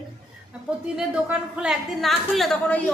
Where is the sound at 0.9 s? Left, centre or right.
Centre.